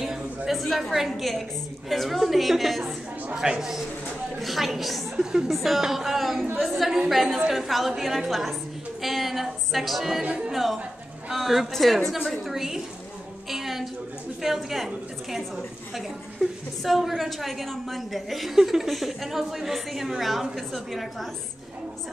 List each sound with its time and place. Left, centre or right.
0.5 s a woman's voice: centre
3.3 s a woman's voice: centre
4.4 s a woman's voice: centre
10.2 s speech: right
10.5 s a woman's voice: centre
13.5 s a sound: centre
14.4 s a woman's voice: centre
16.3 s a woman's voice: centre